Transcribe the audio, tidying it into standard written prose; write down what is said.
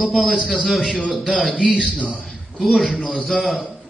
Павлович сказав, що да, дійсно, кожного за.